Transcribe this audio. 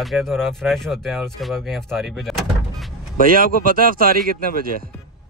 आगे थोड़ा फ्रेश होते हैं और उसके बाद कहीं अफ्तारी पे जाते। भैया आपको पता है अफ्तारी कितने बजे है?